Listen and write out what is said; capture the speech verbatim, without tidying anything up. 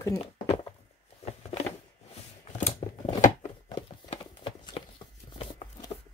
Couldn't.